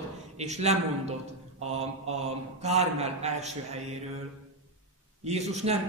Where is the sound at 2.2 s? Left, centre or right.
Centre.